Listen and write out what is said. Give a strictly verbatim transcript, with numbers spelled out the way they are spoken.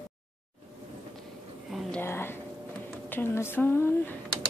And uh, turn this on.